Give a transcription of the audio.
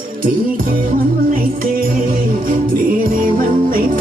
నీకేమన్నైతే నేనేమన్నైతే.